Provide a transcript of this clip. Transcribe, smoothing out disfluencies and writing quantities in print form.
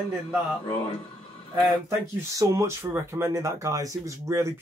That. Rolling. Thank you so much for recommending that, guys. It was really